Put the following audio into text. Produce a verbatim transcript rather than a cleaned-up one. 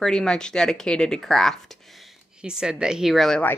Pretty much dedicated to craft. He said that he really liked